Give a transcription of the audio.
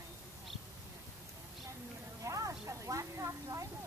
Yeah, it's a blacktop driveway.